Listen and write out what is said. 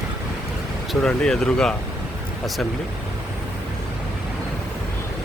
చూడండి, ఎదురుగా అసెంబ్లీ.